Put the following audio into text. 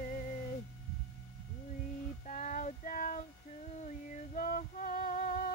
We bow down to you, Lord.